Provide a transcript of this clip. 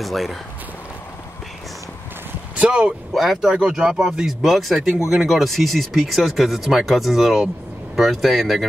Later. Peace. So after I go drop off these books, I think we're gonna go to Cici's Pizzas because it's my cousin's little birthday and they're gonna